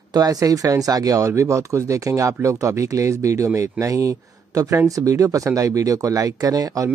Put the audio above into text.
तो ऐसे ही फ्रेंड्स आगे और भी बहुत कुछ देखेंगे आप लोग। तो अभी के लिए इस वीडियो में इतना ही। तो फ्रेंड्स वीडियो पसंद आई वीडियो को लाइक करें और।